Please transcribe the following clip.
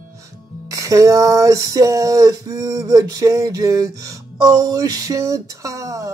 Can I sail through the changing ocean tide?